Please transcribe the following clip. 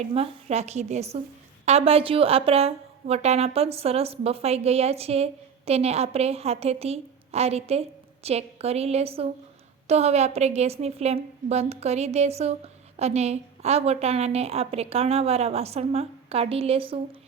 સાઈડમાં રાખી દેશું. આ બાજુ આપણા વટાણા પણ સરસ બફાઈ ગયા છે, તેને આપણે હાથેથી આ રીતે ચેક કરી લેશું. તો હવે આપણે ગેસની ફ્લેમ બંધ કરી દેશું અને આ વટાણાને આપણે કાણાવાળા વાસણમાં કાઢી લેશું.